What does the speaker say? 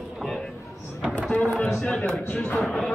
Stół numer 7, Krzysztof.